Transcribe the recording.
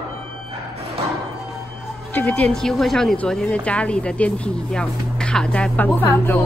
这个电梯会像你昨天在家里的电梯一样卡在半空中。